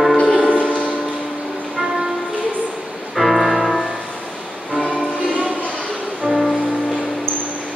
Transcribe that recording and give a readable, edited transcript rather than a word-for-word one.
Yes.